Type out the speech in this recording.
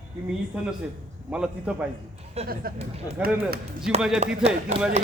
की मी इथं नसेल, मला तिथं पाहिजे, कारण जी मजा तिथं आहे ती मजा.